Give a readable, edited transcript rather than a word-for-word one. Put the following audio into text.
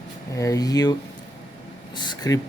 Є скріп.